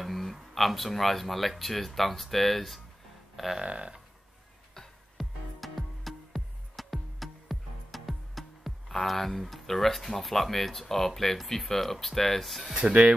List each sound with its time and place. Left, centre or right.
0.0 s speech: centre
3.6 s speech: right
5.1 s music: centre
9.0 s speech: centre
12.7 s speech: right